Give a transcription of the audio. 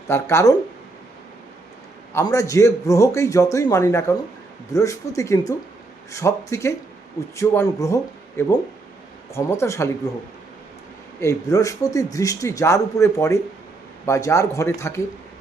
তার কারণ আমরা যে গ্রহকেই যতই মানি না কেন, বৃহস্পতি কিন্তু সবথেকে উচ্চবান গ্রহ এবং ক্ষমতাশালী গ্রহ। এই বৃহস্পতির দৃষ্টি যার উপরে পড়ে বা যার ঘরে থাকে,